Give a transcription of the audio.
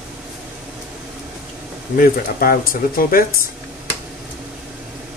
Move it about a little bit.